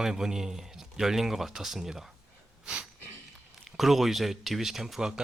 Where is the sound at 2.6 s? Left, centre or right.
Right.